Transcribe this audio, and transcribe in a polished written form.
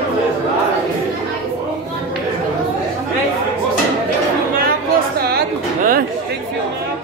Tem que filmar acostado. Hã? Tem que filmar.